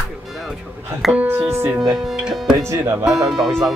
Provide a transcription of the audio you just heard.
全部都有草地。黐線你，你之前係咪喺香港生？